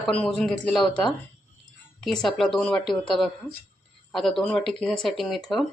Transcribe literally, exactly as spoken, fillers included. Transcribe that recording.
आपण मोजून घेतलेला होता. किस आपला दोन वाटी होता बघा. आता दोन वाटी किसासाठी मी इथं.